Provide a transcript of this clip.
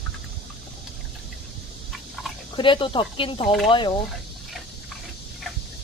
그래도 덥긴 더워요.